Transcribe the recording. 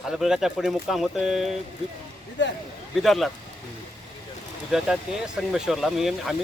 हलबर्गाच्या पुढे मुक्काम होतं बिदरलाच. बिदरच्या ते संगमेश्वरला. आम्ही.